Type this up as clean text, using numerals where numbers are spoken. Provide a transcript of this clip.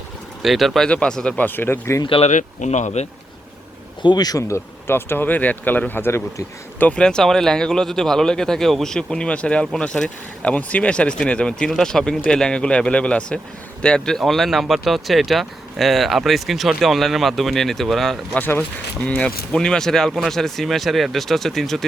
তো এটার প্রাইসও 5500। এটা গ্রিন কালারের অন্য হবে, খুবই সুন্দর। টপসটা হবে রেড কালারের হাজারি বুটি। তো ফ্রেন্ডস, আমার এই লেহেঙ্গাগুলো যদি ভালো লেগে থাকে অবশ্যই পূর্ণিমা শাড়ি, আলপনা শাড়ি এবং সিমে শাড়ি নিয়ে যাবেন। তিনটা শপে কিন্তু এই লেহেঙ্গাগুলো অ্যাভেলেবেল আছে। তো অনলাইন নাম্বারটা হচ্ছে এটা, আপনার স্ক্রিনশট দিয়ে অনলাইনের মাধ্যমে নিয়ে নিতে পারেন। আর পাশাপাশি পূর্ণিমা শাড়ি, আলপনা শাড়ি, সিমা শাড়ি অ্যাড্রেসটা হচ্ছে 303।